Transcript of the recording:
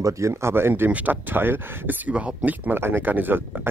Bombardieren, aber in dem Stadtteil ist überhaupt nicht mal eine